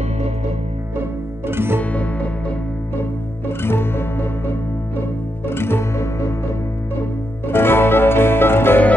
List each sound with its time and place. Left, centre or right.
1.5 s music: right
1.8 s music: centre
3.0 s music: left
7.4 s music: left